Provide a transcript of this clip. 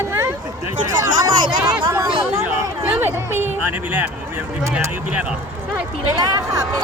หน้าใหม่หน้าใหม่ หน้าใหม่ทุกปี อันนี้ปีแรกปีแรกปีแรกเหรอ ใช่ปีแรก ค่ะปี